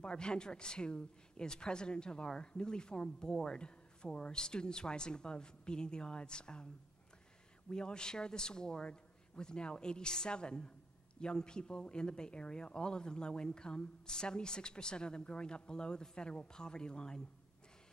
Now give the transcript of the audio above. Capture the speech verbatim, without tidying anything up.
Barb Hendricks, who is president of our newly formed board for Students Rising Above Beating the Odds. Um, we all share this award with now eighty-seven young people in the Bay Area, all of them low income, seventy-six percent of them growing up below the federal poverty line.